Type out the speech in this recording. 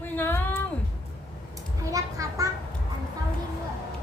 พี่น้อง ให้รักขาตั้งอันเต้าดิ้นด้วย